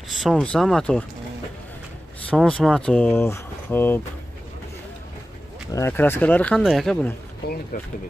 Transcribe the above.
Sons motor. Sons motor. Xo'p. Kraskalari qanday aka buni? Полный краска.